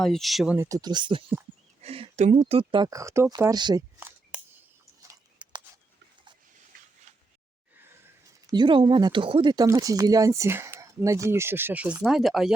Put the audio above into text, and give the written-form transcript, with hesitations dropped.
Що вони тут ростуть. Тому тут так, хто перший. Юра у мене то ходить там на тій ділянці, надію, що ще щось знайде, а я.